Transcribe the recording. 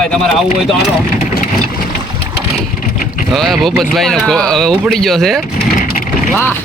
તમારે આવવું હોય તો હાલો. હવે ભૂપતભાઈ નો હવે ઉપડી ગયો છે. વાહ.